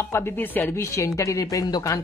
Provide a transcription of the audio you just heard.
कभी भी service centre या रिपेयरिंग दुकान।